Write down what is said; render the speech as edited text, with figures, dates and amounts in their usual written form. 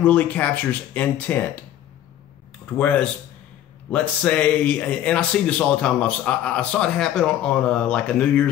Really captures intent. Whereas, let's say, and I see this all the time. I saw it happen on like a New Year's.